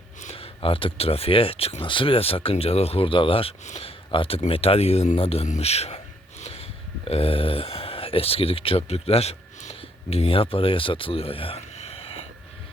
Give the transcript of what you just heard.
Artık trafiğe çıkması bile sakıncalı hurdalar artık metal yığınına dönmüş. Eskilik çöplükler dünya paraya satılıyor ya.